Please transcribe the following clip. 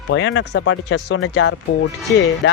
ભયાનક સપાટી 604 ફૂટ છે.